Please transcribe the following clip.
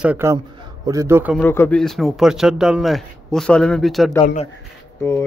काम। और ये दो कमरों का भी इसमें ऊपर छत डालना है, उस वाले में भी छत डालना है। तो।